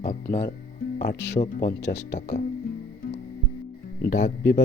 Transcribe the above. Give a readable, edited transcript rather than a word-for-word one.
আপনার 850 টাকা। ডাক বিভাগ।